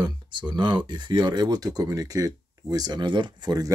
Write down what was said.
So now if we are able to communicate with another, for example.